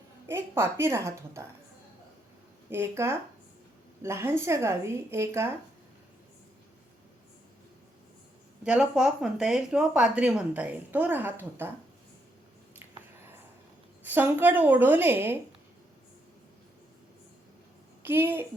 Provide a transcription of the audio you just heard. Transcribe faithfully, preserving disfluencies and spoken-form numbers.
एक पापी राहत होता. एका लहानशा गावी एका, ज्याला पॉप म्हणता येईल किंवा पाद्री म्हणता येईल, तो राहत होता. संकट ओढवले की.